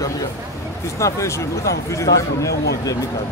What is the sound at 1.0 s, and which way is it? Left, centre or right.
Speech, left.